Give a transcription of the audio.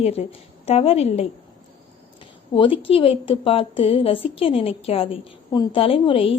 ஏறு, தவறில்லை. ஒதுக்கி வைத்து பார்த்து ரசிக்க நினைக்காதே. உன் தலைமுறை.